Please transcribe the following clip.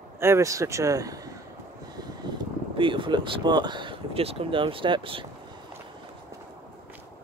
There is such a beautiful little spot. We've just come down steps.